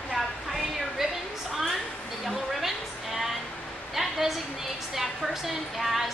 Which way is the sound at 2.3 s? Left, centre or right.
Centre.